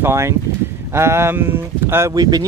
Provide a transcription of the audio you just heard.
Fine. We've been